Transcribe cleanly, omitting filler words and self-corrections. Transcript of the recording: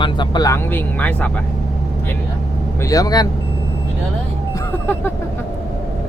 มันสำปะหลังวิ่งไม้สับอ่ะ ไม่เหลือ ไม่เหลือเหมือนกัน ไม่เหลือเลย